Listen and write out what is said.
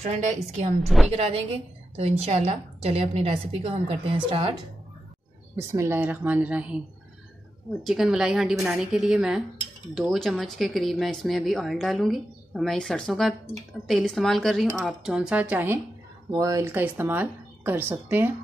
है, इसकी हम छुट्टी करा देंगे। तो इंशाअल्लाह चलिए अपनी रेसिपी को हम करते हैं स्टार्ट। बिस्मिल्लाहिर्रहमानिर्रहीम। चिकन मलाई हांडी बनाने के लिए मैं 2 चम्मच के करीब मैं इसमें अभी ऑयल डालूंगी और मैं इस सरसों का तेल इस्तेमाल कर रही हूँ। आप कौन सा चाहें वो ऑयल का इस्तेमाल कर सकते हैं।